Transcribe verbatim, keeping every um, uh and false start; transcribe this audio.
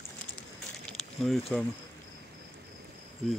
No i tam.